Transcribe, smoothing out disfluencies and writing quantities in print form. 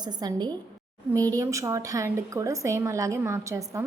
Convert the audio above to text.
అండి. Medium short హ్యాండ్కి కూడా సేమ్ అలాగే మార్క్ చేస్తాం.